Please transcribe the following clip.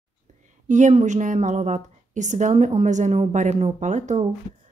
Je možné malovat i s velmi omezenou barevnou paletou?